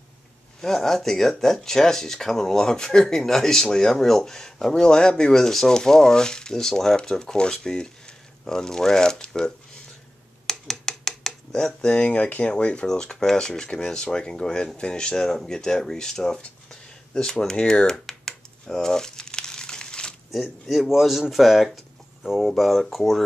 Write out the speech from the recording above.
I think that chassis is coming along very nicely. I'm real happy with it so far. This will have to, of course, be unwrapped, but that thing, I can't wait for those capacitors to come in so I can go ahead and finish that up and get that restuffed. This one here, it was in fact about a quarter.